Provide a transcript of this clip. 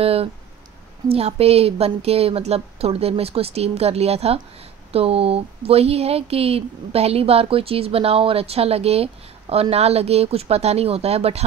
यहाँ पे बन के मतलब थोड़ी देर में इसको स्टीम कर लिया था। तो वही है कि पहली बार कोई चीज़ बनाओ और अच्छा लगे और ना लगे कुछ पता नहीं होता है, बट।